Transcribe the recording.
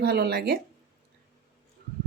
ভালো লাগে।